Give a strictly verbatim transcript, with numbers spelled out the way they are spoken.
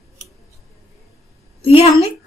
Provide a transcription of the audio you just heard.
तो ये हमने।